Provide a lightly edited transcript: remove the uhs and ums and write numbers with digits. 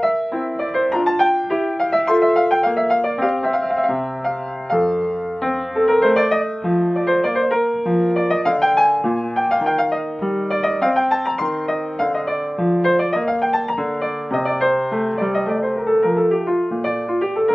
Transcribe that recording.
(no speech)